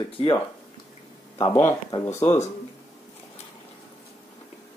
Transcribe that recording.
Aqui, ó. Tá bom? Tá gostoso?